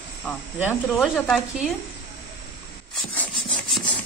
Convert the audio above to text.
Ó, já entrou, já tá aqui.